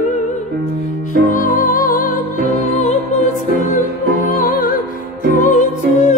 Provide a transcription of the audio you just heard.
哈我不曾还，求主。